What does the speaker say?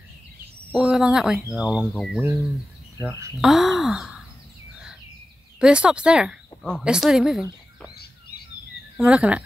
All along that way. Yeah, along the wind direction. Ah. But it stops there. Oh, it's slowly moving. What am I looking at?